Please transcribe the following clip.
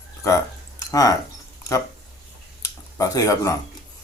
ก็ห้าครับ ปากเซ่ครับพี่น้อง